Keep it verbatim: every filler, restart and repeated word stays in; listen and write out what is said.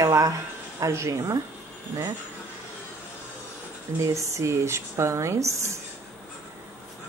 Lá a gema, né? Nesses pães.